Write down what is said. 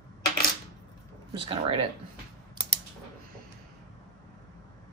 I'm just gonna write it.